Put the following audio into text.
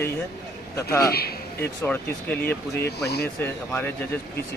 गई है तथा 138 के लिए पूरे एक महीने से हमारे जजेस फ्री।